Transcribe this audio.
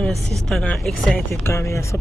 My sister got excited because I.